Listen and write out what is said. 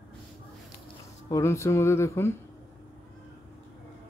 অরেঞ্জের মধ্যে দেখুন।